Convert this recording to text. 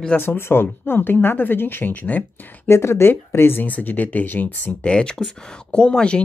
Do solo. Não, não tem nada a ver de enchente, né? Letra D, presença de detergentes sintéticos como agente.